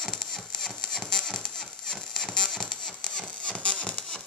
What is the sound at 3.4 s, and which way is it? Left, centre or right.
Music, left.